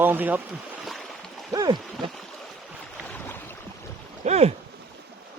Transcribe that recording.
องสิครับ เฮ้ย เฮ้ย